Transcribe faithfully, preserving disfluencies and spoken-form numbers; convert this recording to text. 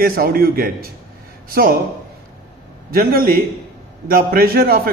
Case, how do you get? So generally the pressure of a